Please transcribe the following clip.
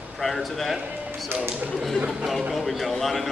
Prior to that, so local, we've got a lot of